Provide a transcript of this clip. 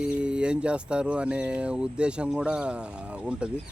ఏం చేస్తారు అనే ఉద్దేశం కూడా ఉంటుంది.